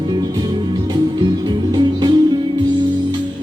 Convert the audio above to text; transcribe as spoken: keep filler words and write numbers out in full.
(no speech)